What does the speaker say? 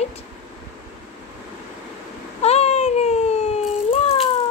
अरे।